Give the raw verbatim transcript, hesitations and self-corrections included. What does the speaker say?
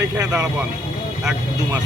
এখানে দাঁড়াবো আমি এক দু মাস।